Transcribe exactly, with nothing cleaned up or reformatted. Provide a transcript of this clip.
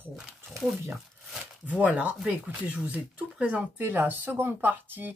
Trop, trop bien. Voilà, ben écoutez, je vous ai tout présenté, la seconde partie.